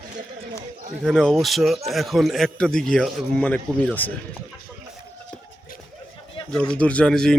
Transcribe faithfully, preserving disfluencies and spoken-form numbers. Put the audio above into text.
এখানে অবশ্য এখন একটা দিঘি মানে কুমির আছে, যতদূর জানি যে।